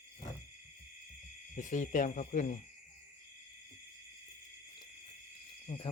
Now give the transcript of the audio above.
ไปสี่แต้มครับคืนนี้ ครับ